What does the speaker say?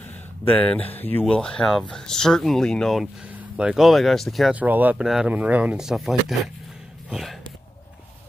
Then you will have certainly known, like, oh my gosh, the cats are all up and at 'em and around and stuff like that.